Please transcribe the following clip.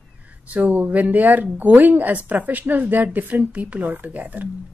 So when they are going as professionals, they are different people altogether.